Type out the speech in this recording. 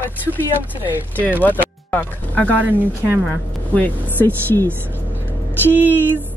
At 2 p.m. today. Dude, what the fuck? I got a new camera. Wait, say cheese. Cheese!